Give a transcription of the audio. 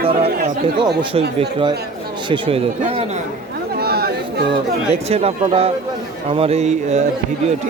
তারা পেত অবশ্যই বিক্রয় শেষ হয়ে যেত। তো দেখছেন আপনারা আমার এই ভিডিওটি।